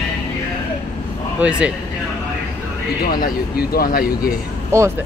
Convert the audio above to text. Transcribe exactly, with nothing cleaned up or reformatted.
Who is it? You don't like you you don't like you gay. Oh, it's the.